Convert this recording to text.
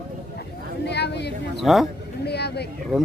2.50 చెప్పిన. ఆ? 2.50.